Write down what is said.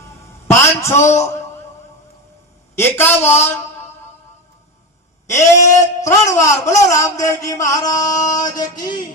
551 એ ત્રણ વાર બોલો રામદેવજી મહારાજ કી.